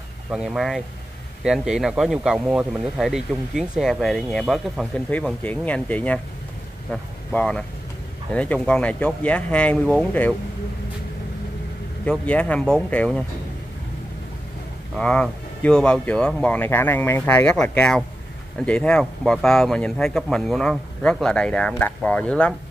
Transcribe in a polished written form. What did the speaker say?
Và ngày mai thì anh chị nào có nhu cầu mua thì mình có thể đi chung chuyến xe về để nhẹ bớt cái phần kinh phí vận chuyển nha anh chị nha. Nè, bò nè. Thì nói chung con này chốt giá 24 triệu. Chốt giá 24 triệu nha. Chưa bao chữa, con bò này khả năng mang thai rất là cao. Anh chị thấy không? Bò tơ mà nhìn thấy cấp mình của nó rất là đầy đặn, đặt bò dữ lắm.